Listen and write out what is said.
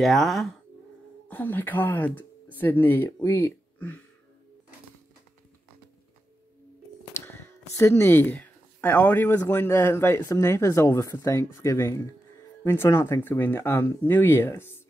Yeah? Oh my god, Sydney, Sydney, I already was going to invite some neighbors over for Thanksgiving. I mean, so not Thanksgiving, New Year's.